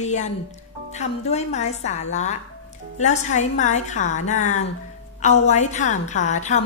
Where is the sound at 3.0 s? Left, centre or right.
Centre.